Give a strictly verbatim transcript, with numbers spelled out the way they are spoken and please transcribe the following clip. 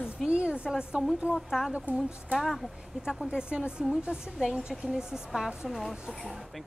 As vias, elas estão muito lotadas com muitos carros e está acontecendo assim muito acidente aqui nesse espaço nosso aqui. Tem que